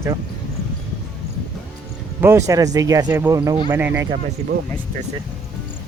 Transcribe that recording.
જો, બહુ સરસ જગ્યા છે, બહુ નવું બનાવી નાખ્યા પછી બહુ મસ્ત છે.